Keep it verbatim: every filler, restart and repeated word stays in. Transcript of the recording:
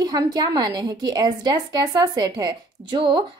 हम क्या माने हैं कि एस डैश कैसा सेट है जो।